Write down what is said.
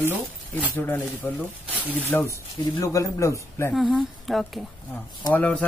పళ్ళు ఇది చూడండి, ఇది పళ్ళు, ఇది బ్లౌజ్, ఇది blue colour blouse plain. Okay. All over.